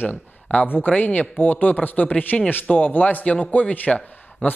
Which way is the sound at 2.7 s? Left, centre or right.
Left.